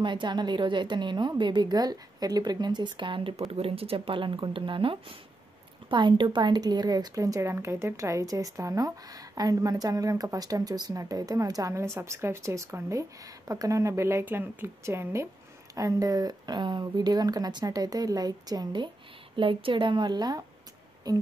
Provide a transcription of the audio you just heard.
My channel. ఈరోజు అయితే నేను baby girl early pregnancy scan report గురించి చెప్పాలనుకుంటున్నాను. Point to point క్లియర్గా ఎక్స్ప్లెయిన్ చేయడానికి అయితే ట్రై చేస్తాను. అండ్ మన ఛానల్ కనుక ఫస్ట్ టైం చూస్తున్నట్టయితే మన ఛానల్ని సబ్స్క్రైబ్ చేసుకోండి, పక్కన ఉన్న bell icon click చేయండి. అండ్ వీడియో కనుక నచ్చినట్టయితే లైక్ చేయండి. లైక్ చేయడం వల్ల